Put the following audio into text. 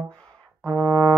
(no speech)